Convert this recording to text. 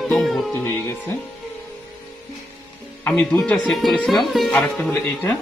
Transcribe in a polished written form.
একদম ভর্তি হয়ে গেছে। আমি দুইটা সেট করেছিলাম, আর একটা হলো এইটা।